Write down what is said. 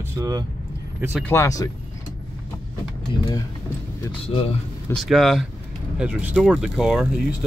It's a classic. You know, it's this guy has restored the car. He used to